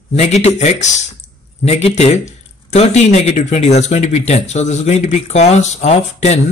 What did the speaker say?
Negative x, negative 30, negative 20, that's going to be 10. So this is going to be cos of 10.